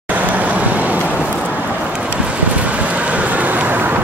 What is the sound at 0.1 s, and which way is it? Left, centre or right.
Vehicle, right.